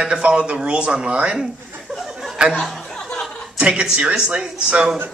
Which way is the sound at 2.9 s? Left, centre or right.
Centre.